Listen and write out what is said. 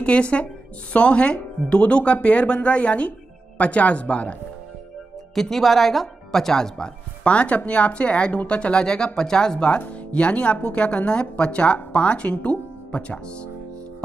Case है, 100 है, दो दो का पेयर बन रहा है, यानी 50 बार आएगा। कितनी बार आएगा? 50 बार। 5 अपने आप से ऐड होता चला जाएगा 50 बार, यानी आपको क्या करना है, 5 इंटू 50।